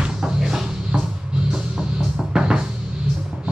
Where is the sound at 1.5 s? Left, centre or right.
Centre.